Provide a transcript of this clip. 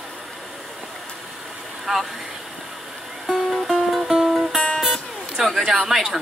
好，这首歌叫《卖场。